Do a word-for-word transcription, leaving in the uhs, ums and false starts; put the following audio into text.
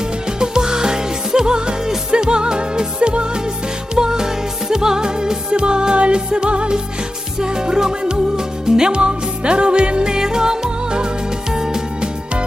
Вальс, вальс, вальс, вальс, вальс, вальс, вальс, вальс, все проминуло, немов старовинний романс.